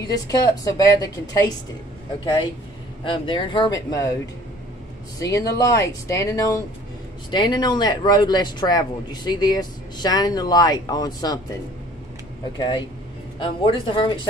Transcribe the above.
This cup so bad they can taste it, okay? They're in hermit mode, seeing the light, standing on that road less traveled. You see this? Shining the light on something, okay? What does the Hermit say?